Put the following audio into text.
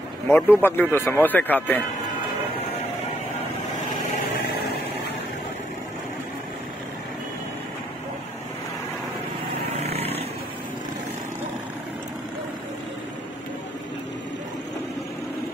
मोटू पतलू तो समोसे खाते हैं।